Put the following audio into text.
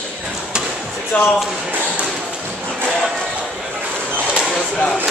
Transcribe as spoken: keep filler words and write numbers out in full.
Six all.